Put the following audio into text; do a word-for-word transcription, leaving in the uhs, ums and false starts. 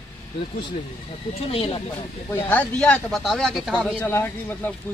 तो कुछ नहीं है, कुछ नहीं है लाट। कोई है दिया है तो बतावे आके कहाँ चला है कि मतलब।